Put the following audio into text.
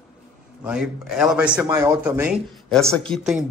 Aí ela vai ser maior também. Essa aqui tem